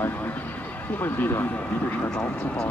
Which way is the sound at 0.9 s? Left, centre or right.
Left.